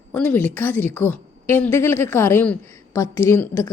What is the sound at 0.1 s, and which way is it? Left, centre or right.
A woman's voice, centre.